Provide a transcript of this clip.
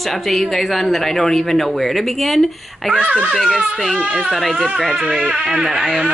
To update you guys on that I don't even know where to begin. I guess the biggest thing is that I did graduate and that I am